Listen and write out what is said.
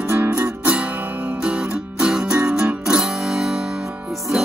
He's